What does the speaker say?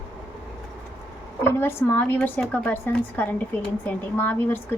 Universe, మా viewers యొక్క persons current feelings ఏంటి? మా వ్యూవర్స్.